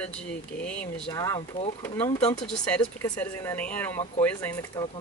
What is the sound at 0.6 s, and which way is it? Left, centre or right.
Speech, centre.